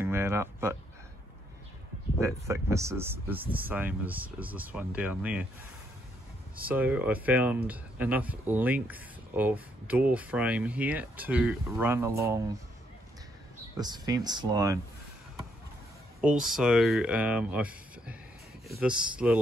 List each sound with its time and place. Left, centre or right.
0.0 s a sound: centre
2.1 s speech: centre
6.5 s speech: centre
13.7 s speech: centre
16.2 s speech: centre